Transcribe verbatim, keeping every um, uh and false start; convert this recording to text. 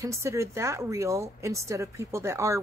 Consider that real instead of people that are.